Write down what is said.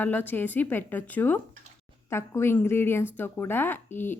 చేసి పెట్టొచ్చు. తక్కువ ఇంగ్రీడియంట్స్తో కూడా ఈ.